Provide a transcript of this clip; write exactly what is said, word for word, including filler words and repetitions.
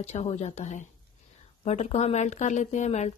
अच्छा हो जाता है। बटर को हम मेल्ट कर लेते हैं। मेल्ट।